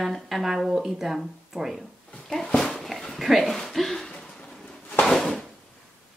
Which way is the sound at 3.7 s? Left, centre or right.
Centre.